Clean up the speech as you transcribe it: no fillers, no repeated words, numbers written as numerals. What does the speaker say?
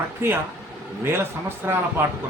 ప్రక్రియ వేల సంవత్సరాల పాటు.